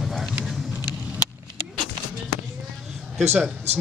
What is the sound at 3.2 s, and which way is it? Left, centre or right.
Speech, centre.